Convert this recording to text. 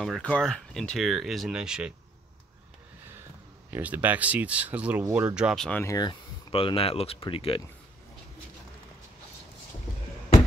Car interior is in nice shape. Here's the back seats. There's little water drops on here, but other than that, it looks pretty good.